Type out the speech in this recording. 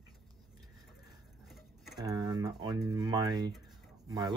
And on my